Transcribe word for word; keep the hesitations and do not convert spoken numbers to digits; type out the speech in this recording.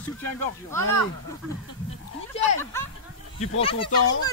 Soutien-gorge. Voilà. Nickel. Tu prends ton temps.